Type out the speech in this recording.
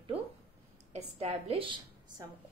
To establish some.